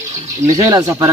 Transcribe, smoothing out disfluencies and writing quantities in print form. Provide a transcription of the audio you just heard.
Inni keelaan safara.